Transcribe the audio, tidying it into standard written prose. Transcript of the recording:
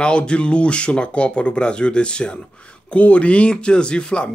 De luxo na Copa do Brasil desse ano. Corinthians e Flamengo.